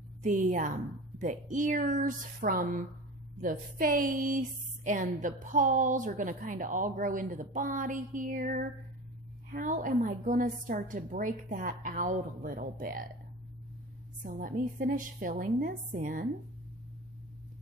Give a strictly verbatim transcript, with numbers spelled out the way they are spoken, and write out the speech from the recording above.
The, um, the ears from the face and the paws are gonna kinda all grow into the body here. How am I gonna start to break that out a little bit? So let me finish filling this in.